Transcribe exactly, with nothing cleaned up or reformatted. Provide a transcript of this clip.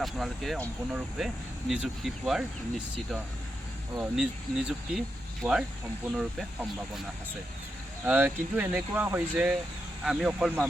আপোনালোকে সম্পূৰ্ণৰূপে নিযুক্তি পোৱাৰ নিশ্চিত, নিযুক্তি পোৱাৰ সম্পূৰ্ণৰূপে সম্ভাৱনা আছে। কিন্তু এনেকুৱা হয় যে আমি অকল।